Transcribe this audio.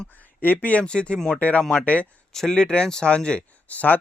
એપીએમસીથી મોટેરા માટે છેલ્લી ટ્રેન સાંજે 7.